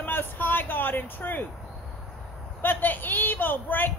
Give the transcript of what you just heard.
Most High God in truth. But the evil break